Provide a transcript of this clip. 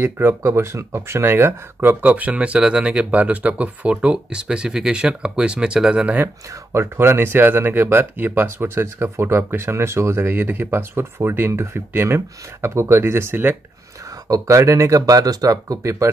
ये क्रॉप का ऑप्शन आएगा। क्रॉप का ऑप्शन में चला जाने के बाद दोस्तों आपको फोटो स्पेसिफिकेशन आपको इसमें चला जाना है और थोड़ा नीचे आ जाने के बाद ये पासपोर्ट साइज का फोटो आपके सामने शो हो जाएगा। ये देखिए पासपोर्ट 40 × 50 mm, आपको कर दीजिए सिलेक्ट। और कर देने के बाद दोस्तों आपको पेपर